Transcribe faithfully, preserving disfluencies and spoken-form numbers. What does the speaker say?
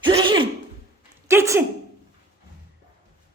Yürüyün. Geçin.